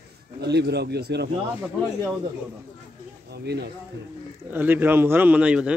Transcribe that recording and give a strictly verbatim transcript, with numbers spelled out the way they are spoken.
अली बिरा गयो सिर्फ। आमीन। अली बिरा मुहर्रम मनाई वदे।